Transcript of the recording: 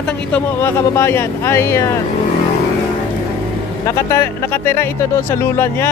Batang ito mga kababayan ay nakatira ito doon sa lula niya.